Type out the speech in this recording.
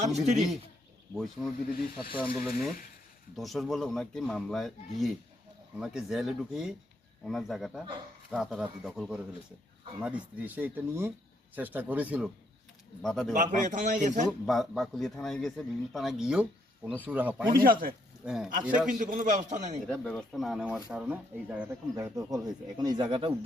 বিরোধী বৈষম্য বিরোধী ছাত্র আন্দোলনের দোসর বলে ওনাকে মামলায় দিয়ে ওনাকে জেলে ঢুকিয়ে ওনার জায়গাটা রাতারাতি দখল করে ফেলেছে। ওনার স্ত্রী এসে এটা নিয়ে চেষ্টা করেছিল বাধা দেওয়ার, বাকলিয়া থানায় গেছে? কিন্তু বাকলিয়া থানায় গেছে, বিভিন্ন থানায় গিয়েও কোনো সুরাহা পায়নি। পুলিশ আছে। হ্যাঁ, আছে, কিন্তু কোনো ব্যবস্থা নেই। এটা ব্যবস্থা না নেওয়ার কারণে এই জায়গাটা এখন বেদখল হয়েছে। এখন এই জায়গাটা।